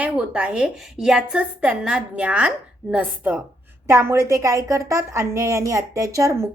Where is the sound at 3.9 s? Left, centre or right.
Right.